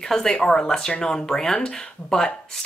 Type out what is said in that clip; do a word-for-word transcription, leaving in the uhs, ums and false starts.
Because they are a lesser known brand, but